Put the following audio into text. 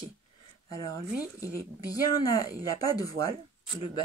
Alors lui, il est bien, il n'a pas de voile.